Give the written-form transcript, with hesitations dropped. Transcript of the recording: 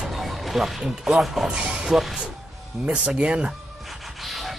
Corrupt Ink. Oh, shit! Miss again.